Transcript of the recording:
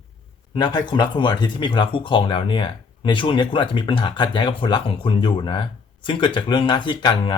หน้าไพ่ความรักคนวันอาทิตย์ที่มีคนรักคู่ครองแล้วเนี่ยในช่วงนี้คุณอาจจะมีปัญหาขัดแย้งกับคนรักของคุณอยู่นะ ซึ่งเกิดจากเรื่องหน้าที่การงาน